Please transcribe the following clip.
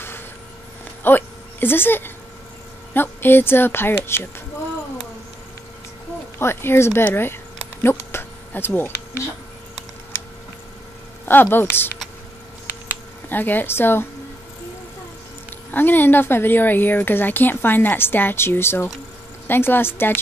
Oh, wait, is this it? Nope, it's a pirate ship. Whoa, it's cool. Oh, wait, here's a bed, right? Nope, that's wool. Oh, boats. Okay, so I'm going to end off my video right here because I can't find that statue, so thanks a lot, statue.